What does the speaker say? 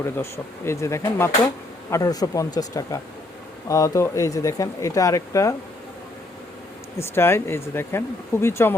দর্শক। এই যে দেখেন মাত্র 1850 টাকা। তো এই যে দেখেন এটা আরেকটা স্টাইল, এই যে দেখেন খুবই চমৎকার।